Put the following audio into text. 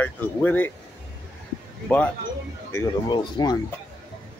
With it, but they go to roast one.